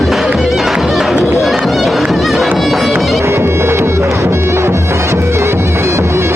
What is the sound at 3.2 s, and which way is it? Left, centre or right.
Music, right.